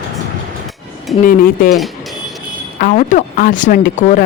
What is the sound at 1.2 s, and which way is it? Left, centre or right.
Speech, left.